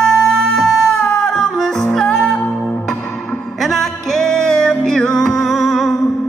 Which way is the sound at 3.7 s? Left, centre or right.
Centre.